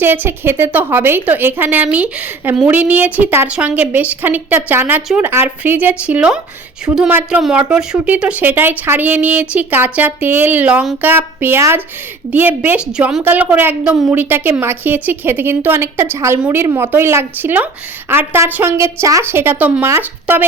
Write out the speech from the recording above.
চেয়েছে, খেতে তো হবেই। তো এখানে আমি মুড়ি নিয়েছি, তার সঙ্গে বেশ খানিকটা চানাচুর, আর ফ্রিজে ছিল শুধুমাত্র মটরশুঁটি, তো সেটাই ছাড়িয়ে নিয়েছি। কাঁচা তেল, লঙ্কা, পেঁয়াজ দিয়ে বেশ জমকালো করে একদম মুড়িটাকে মাখিয়েছি। খেতে কিন্তু অনেকটা ঝালমুড়ির মতোই লাগছিল। আর তার সঙ্গে চা, সেটা তো মাস্ট। তবে